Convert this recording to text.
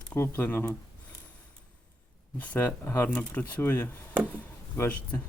Купленого. Все гарно працює. Бачите.